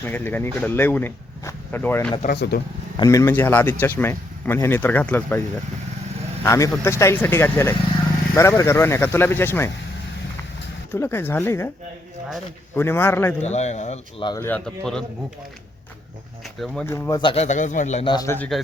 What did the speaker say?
घेतली का? आणि इकडं लय ऊन आहे तर डोळ्यांना त्रास होतो. आणि मेन म्हणजे ह्याला आधीच चष्मा आहे, म्हणून ह्याने तर घातलाच पाहिजे चष्मा. आम्ही फक्त स्टाईलसाठी घातलेला आहे, बरोबर का रोन्या? का तुला बी चष्मा आहे? तुला काय झालंय का? कोणी मारलाय तुला? त्याला आहे ना लागली आता परत भूक. त्यामध्ये मग सकाळी सकाळीच म्हटलं नाश्त्याची काय.